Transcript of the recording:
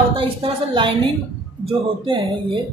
होता है, इस तरह से लाइनिंग जो होते हैं ये।